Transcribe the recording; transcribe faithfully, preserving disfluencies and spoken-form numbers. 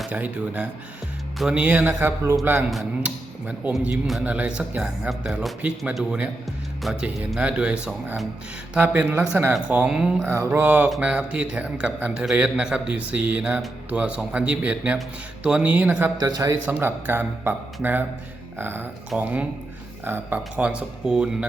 จะให้ดูนะ ตัวนี้นะครับรูปร่างเหมือนเหมือนอมยิ้มเหมือนอะไรสักอย่างนะครับ แต่เราพลิกมาดูเนี่ยเราจะเห็นนะด้วย สอง อัน ถ้าเป็นลักษณะของอารอกนะครับที่แถมกับ Antares นะครับ DC นะครับตัว สองพันยี่สิบเอ็ด เนี่ยตัวนี้นะครับจะใช้สำหรับการปรับนะครับอาของอาปรับคอน spool.